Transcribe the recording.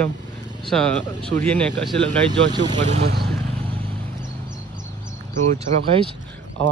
સૂર્યને કશે લગાવી જો છું કર્યું મસ્ત. તો ચલો ગાઈસ.